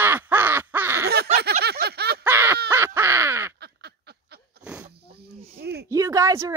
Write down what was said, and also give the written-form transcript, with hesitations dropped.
You guys are